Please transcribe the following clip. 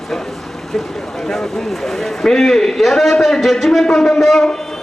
మీ ఏదైతే జడ్జిమెంట్ ఉంటుందో.